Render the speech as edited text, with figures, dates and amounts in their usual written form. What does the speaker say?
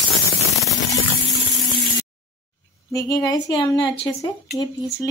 देखिए गाइस, ये हमने अच्छे से ये पीस लिया।